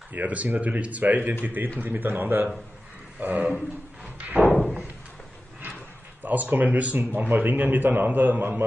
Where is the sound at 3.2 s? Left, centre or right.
Right.